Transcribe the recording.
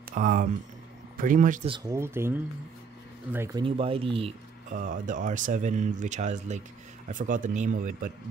Pretty much this whole thing, like when you buy the R7, which has like, I forgot the name of it, but